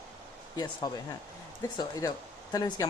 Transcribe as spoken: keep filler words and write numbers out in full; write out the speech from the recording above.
Yes, হবে। হ্যাঁ, দেখছো, এটা তাহলে হচ্ছে কি?